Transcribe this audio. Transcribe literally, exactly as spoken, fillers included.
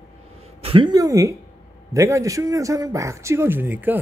분명히 내가 이제 흉영상을 막 찍어주니까.